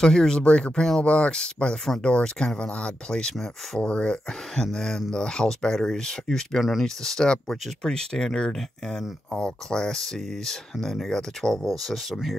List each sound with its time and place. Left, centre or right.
0.0 s speech: centre
1.0 s speech: left
4.3 s speech: centre
6.6 s speech: centre
7.0 s speech: centre